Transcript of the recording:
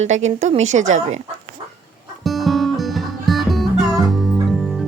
কিন্তু মিশে যাবে।